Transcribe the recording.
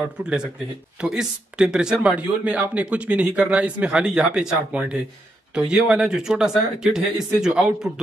Output ले सकते हैं। तो इस टेम्परेचर मॉड्यूल में आपने कुछ भी नहीं करना, इसमें खाली यहाँ पे 4 पॉइंट है। तो ये वाला जो छोटा सा किट है इससे जो आउटपुट।